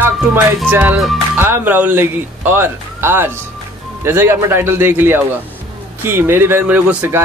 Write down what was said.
Back to my channel, I am Rahul Negi. और आज जैसे कि आपने टाइटल देख लिया होगा कि मेरी बहन मुझे कुछ सिखा।